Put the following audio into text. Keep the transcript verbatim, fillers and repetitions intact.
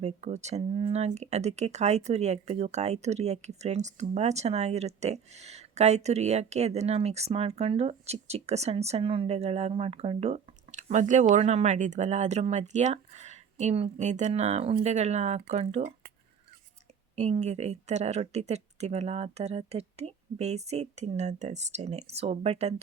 ಬೇಕು ಚೆನ್ನಾಗಿ. ಅದಕ್ಕೆ ಕಾಯಿ ತುರಿ ಹಾಕಬೇಕು. ಕಾಯಿ ತುರಿ ಹಾಕಿ ಫ್ರೆಂಡ್ಸ್, ತುಂಬ ಚೆನ್ನಾಗಿರುತ್ತೆ. ಕಾಯಿ ತುರಿ ಹಾಕಿ ಅದನ್ನು ಮಿಕ್ಸ್ ಮಾಡಿಕೊಂಡು ಚಿಕ್ಕ ಚಿಕ್ಕ ಸಣ್ಣ ಸಣ್ಣ ಉಂಡೆಗಳಾಗಿ ಮಾಡಿಕೊಂಡು, ಮೊದಲೇ ಹೂರಣ ಮಾಡಿದ್ವಲ್ಲ, ಅದ್ರ ಮಧ್ಯ ಇದನ್ನು ಉಂಡೆಗಳನ್ನ ಹಾಕ್ಕೊಂಡು ಹಿಂಗೆ ಈ ಥರ ರೊಟ್ಟಿ ತಟ್ತೀವಲ್ಲ, ಆ ಥರ ತಟ್ಟಿ ಬೇಯಿಸಿ ತಿನ್ನೋದಷ್ಟೇ. ಸೊ ಒಬ್ಬಟ್ಟಂತೂ.